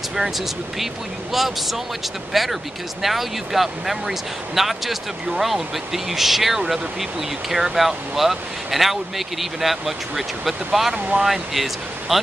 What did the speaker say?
Experiences with people you love, so much the better, because now you've got memories not just of your own, but that you share with other people you care about and love, and that would make it even that much richer. But the bottom line is,